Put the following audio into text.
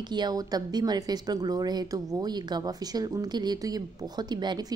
किया हो तब भी हमारे फेस पर ग्लो रहे, तो वो ये गावा फेशियल उनके लिए तो ये बहुत ही बेनिफिशियल।